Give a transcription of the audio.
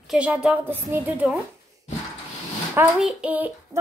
Que j'adore dessiner dedans. Ah oui, et